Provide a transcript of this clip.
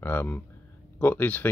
Got these